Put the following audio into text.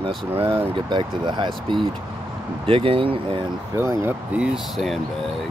Messing around and get back to the high speed digging and filling up these sandbags.